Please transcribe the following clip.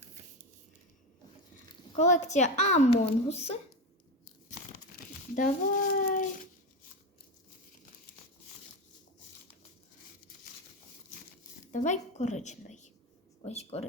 Колекція Амонгуси. Давай. Давай коричневий. Ось коричневий.